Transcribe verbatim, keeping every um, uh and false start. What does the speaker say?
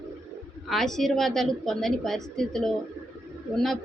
ఆశీర్వాదాలు పొందని పరిస్థితిలో ఉన్న.